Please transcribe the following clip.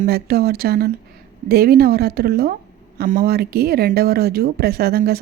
Back to our channel. దేవి నవరాత్రుల్లో అమ్మవారికి రెండవ రోజు ప్రసాదంగా.